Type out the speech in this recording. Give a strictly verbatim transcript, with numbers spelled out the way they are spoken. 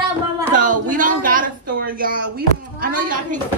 So we don't got a store, y'all. We don't, I know y'all can't see.